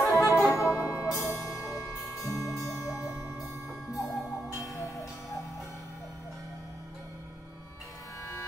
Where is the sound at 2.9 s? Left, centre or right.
Centre.